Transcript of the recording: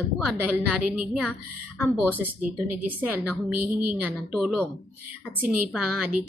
Dahil narinig niya ang boses dito ni Giselle na humihingi nga ng tulong. At sinipa nga dito.